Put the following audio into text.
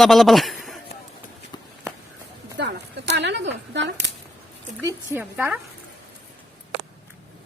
পালা পালা। দাঁড়া তো, পালানো তো, দাঁড়া, দিচ্ছি আমি, দাঁড়া।